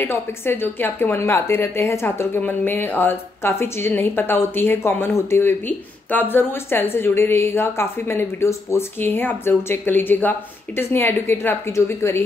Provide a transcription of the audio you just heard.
Topics है जो कि आपके मन में आते रहते हैं, छात्रों के मन में काफ़ी चीज़ें नहीं पता होती है कॉमन होते हुए भी, तो आप ज़रूर इस चैनल से जुड़े रहिएगा। काफ़ी मैंने वीडियोस पोस्ट किए हैं, आप ज़रूर चेक कर लीजिएगा। It is Neha educator, आपकी जो भी क्वेरी।